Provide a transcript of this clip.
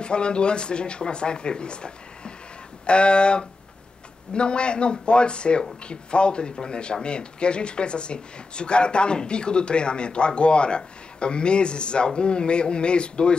Falando antes da gente começar a entrevista. Não pode ser que falta de planejamento, porque a gente pensa assim, se o cara está no pico do treinamento agora, meses, um mês, dois,